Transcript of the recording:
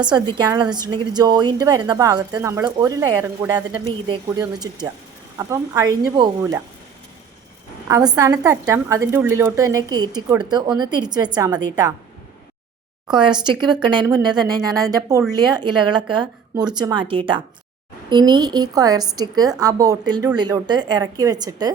ശ്രദ്ധിക്കാനുള്ളതെന്ന് വെച്ചിട്ടുണ്ടെങ്കിൽ ജോയിൻറ്റ് വരുന്ന ഭാഗത്ത് നമ്മൾ ഒരു ലെയറും കൂടെ അതിന്റെ മീതെ കൂടി ഒന്ന് ചുറ്റുക, അപ്പം അഴിഞ്ഞു പോകൂല. അവസാനത്തെ അറ്റം അതിന്റെ ഉള്ളിലോട്ട് തന്നെ കയറ്റി കൊടുത്ത് ഒന്ന് തിരിച്ചു വെച്ചാൽ മതി കേട്ടോ. കൊയർ സ്റ്റിക്ക് വെക്കണതിന് മുന്നേ തന്നെ ഞാൻ അതിന്റെ പൊള്ളിയ ഇലകളൊക്കെ മുറിച്ച് മാറ്റിയിട്ടാ. ഇനി ഈ കൊയർ സ്റ്റിക്ക് ആ ബോട്ടിലിന്റെ ഉള്ളിലോട്ട് ഇറക്കി വെച്ചിട്ട്.